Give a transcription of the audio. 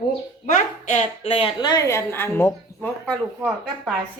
เบิดแอดแหลดเลยอัน หมก หมกปลาลูกคอกกับปลา